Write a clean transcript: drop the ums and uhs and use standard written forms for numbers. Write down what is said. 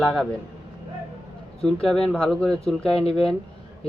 লাগাবেন, চুলকাবেন, ভালো করে চুলকায় নেবেন।